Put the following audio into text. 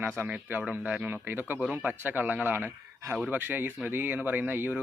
ആ സമയത്ത് അവിടെ ഉണ്ടായിരുന്നു എന്നൊക്കെ. ഇതൊക്കെ വെറും പച്ച കള്ളങ്ങളാണ്. ഒരു പക്ഷേ ഈ സ്മൃതി എന്ന് പറയുന്ന ഈ ഒരു